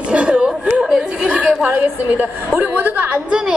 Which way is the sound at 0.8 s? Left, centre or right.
Centre.